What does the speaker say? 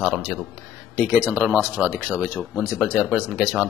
ഉദ്ഘാടനം ചെയ്തു. ടി.കെ. ചന്ദ്രൻ മാസ്റ്റർ അധ്യക്ഷത വഹിച്ചു. Municipal chairperson K. Shantha.